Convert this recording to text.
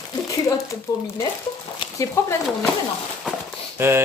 Les culottes pour Minette, qui est propre la journée maintenant.